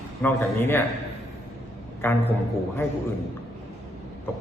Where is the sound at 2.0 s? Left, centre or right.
Centre.